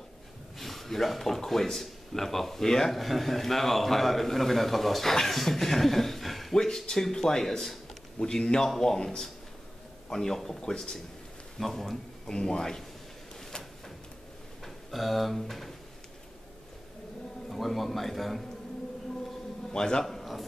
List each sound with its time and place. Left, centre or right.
0.6 s speech: centre
8.2 s speech: centre
12.3 s speech: centre
14.6 s speech: centre
17.5 s speech: centre
19.7 s speech: centre
20.1 s a sound: centre